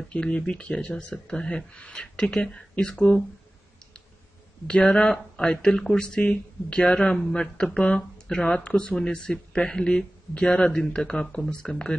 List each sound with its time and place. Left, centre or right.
0.1 s speech: left
4.7 s speech: left
6.2 s speech: left